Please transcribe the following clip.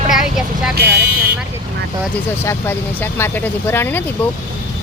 આપણે આવી ગયા છે શાક લેવા રચના માર્કેટમાં. તો હજી જો શાકભાજીની શાક માર્કેટ હજી ભરાણી નથી બહુ.